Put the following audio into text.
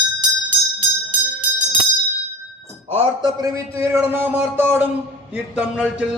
ஆர்த்த பிறவி துயர்கடனாம் ஆர்த்தாடும் தீர்த்தம் நல்.